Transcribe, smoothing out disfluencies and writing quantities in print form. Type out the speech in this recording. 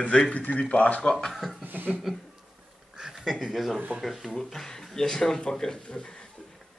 JPT di Pasqua. Io sono Poker Tour. Io sono un Poker Tour.